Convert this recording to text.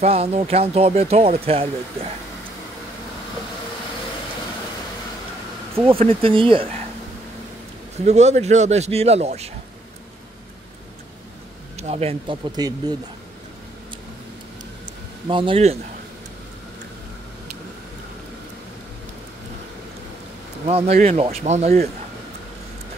Fan, de kan ta betalt här, vet du. 2 för 99. Ska vi gå över till Öbergs Lila, Lars? Jag väntar på tillbud. Mannagryn. Mannagryn, Lars. Mannagryn.